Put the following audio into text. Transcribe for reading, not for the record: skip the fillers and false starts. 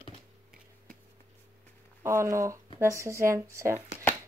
Oh no, this is the insert.